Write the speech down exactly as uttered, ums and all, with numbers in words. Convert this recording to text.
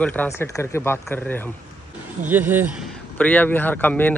Translate करके बात कर रहे हैं हम। ये है प्रिया विहार का मेन।